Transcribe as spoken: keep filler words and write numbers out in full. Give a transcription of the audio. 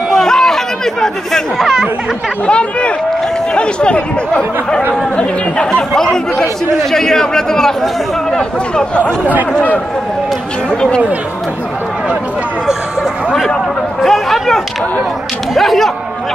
هذا ما يفاتت هذا هذه شنو؟ أول بالله السنة الجاية ولاد راح. يا العبله يا.